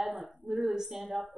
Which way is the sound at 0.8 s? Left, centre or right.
Centre.